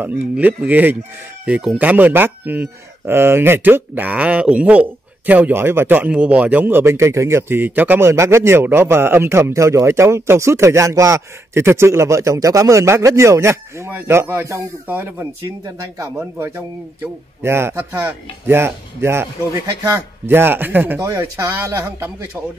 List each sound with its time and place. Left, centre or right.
0.0 s a man's voice: right
8.0 s a man's voice: right
13.8 s a man's voice: right
14.9 s a man's voice: right
16.3 s a man's voice: right
21.0 s a man's voice: right